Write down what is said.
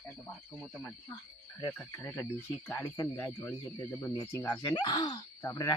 એ તો વાત કહું હું તમને, ખરેખર ખરેખર ડોશી કાળી છે ને ગાય ધોળી છે, એટલે જબર મેચિંગ આવશે ને, તો આપણે.